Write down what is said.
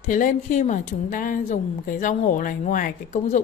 Thế nên khi mà chúng ta dùng cái rau ngổ này, ngoài cái công dụng.